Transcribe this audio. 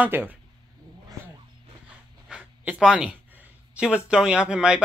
Dude. It's Bonnie. She was throwing up in my